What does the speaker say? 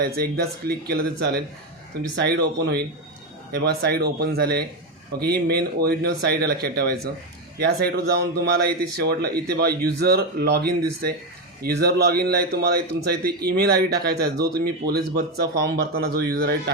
एकदाच क्लिक केलं तरी चालेल, तुमची साईट ओपन होईल. हे बघा, साईट ओपन झाले. ओके, ही main original site आहे, लक्षात ठेवायचं. या साईटवर जाऊन तुम्हाला इथे शेवटला इथे बघा, user log in दिसते. युजर लॉग इनला तुम्हाला तुमचा इथे ईमेल ID टाकायचा आहे, जो तुम्ही पोलीस भरतीचा फॉर्म भरताना जो युजर ID.